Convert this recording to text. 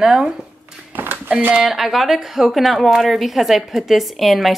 Though. And then I got a coconut water because I put this in my